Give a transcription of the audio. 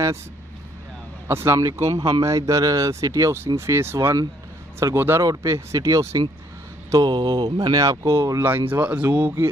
अस्सलाम वालेकुम, हम हैं इधर city housing phase 1 Sargodha road पे सिटी हाउसिंग। तो मैंने आपको लाइन्स ज़ू की।